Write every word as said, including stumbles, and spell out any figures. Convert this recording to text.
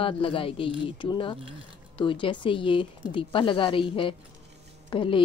बाद लगाए गई ये चूना। तो जैसे ये दीपा लगा रही है, पहले।